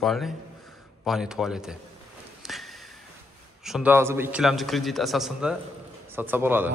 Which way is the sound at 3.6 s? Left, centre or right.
Centre.